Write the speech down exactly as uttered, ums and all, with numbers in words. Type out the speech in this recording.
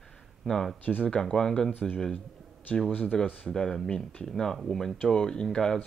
那其实感官跟直觉几乎是这个时代的命题，那我们就应该要。